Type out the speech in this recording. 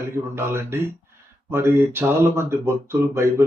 కలిగి ఉండాలండి. మరి చాలా మంది భక్తులు బైబిల్.